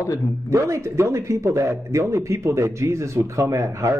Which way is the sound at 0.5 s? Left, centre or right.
Right.